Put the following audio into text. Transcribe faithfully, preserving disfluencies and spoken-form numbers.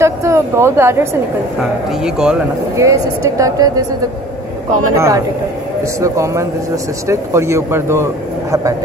Duct तो gall bladder से निकलती है। हाँ, तो ये गॉल है ना, ये सिस्टिक डक्ट है, this is the common hepatic duct. This is the common, this is the cystic, और ये ऊपर दो हेपेटिक।